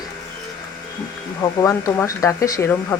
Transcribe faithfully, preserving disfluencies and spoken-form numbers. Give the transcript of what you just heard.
ভগবান তোমার ডাকে সেরমভাবে।